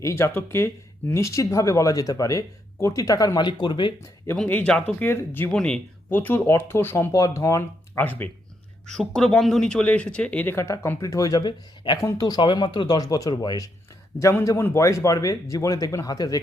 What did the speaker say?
এই জাতককে নিশ্চিতভাবে বলা যেতে পারে কোটি টাকার মালিক করবে এবং এই জাতকের জীবনে প্রচুর অর্থ, সম্পদ, ধন আসবে। শুক্রবন্ধনী চলে এসেছে, এই রেখাটা কমপ্লিট হয়ে যাবে। এখন তো সবেমাত্র 10 বছর বয়স। যেমন যেমন বয়স বাড়বে জীবনে দেখবেন হাতের।